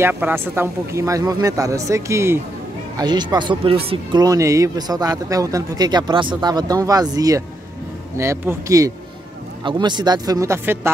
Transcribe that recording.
E a praça tá um pouquinho mais movimentada. Eu sei que a gente passou pelo ciclone aí, o pessoal tava até perguntando por que que a praça tava tão vazia, né? Porque algumas cidades foi muito afetada.